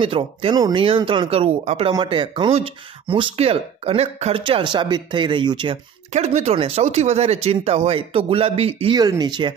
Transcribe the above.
મિત્રો, તેનું નિયંત્રણ કરવું આપણા માટે ઘણું જ મુશ્કેલ અને ખર્ચાળ સાબિત થઈ રહ્યું છે. ખેડૂત મિત્રોને સૌથી વધારે ચિંતા હોય તો ગુલાબી ઈયળની છે.